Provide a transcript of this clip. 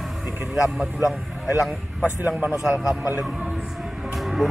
Pikir ham ma tulang, ai lang, pasti lang manosal ham malem.